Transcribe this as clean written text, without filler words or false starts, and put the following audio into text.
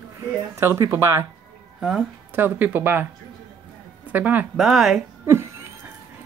Yeah. Tell the people bye. Huh? Tell the people bye. Say bye. Bye.